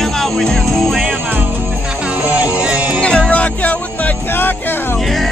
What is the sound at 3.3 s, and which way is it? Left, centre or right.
Music, left.